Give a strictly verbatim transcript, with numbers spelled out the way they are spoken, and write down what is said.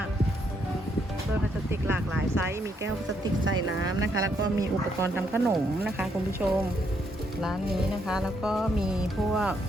ถ้วยพลาสติกหลากหลายไซส์ มีแก้วพลาสติกใส่น้ำนะคะ แล้วก็มีอุปกรณ์ทำขนมนะคะคุณผู้ชม ร้านนี้นะคะ แล้วก็มีพวก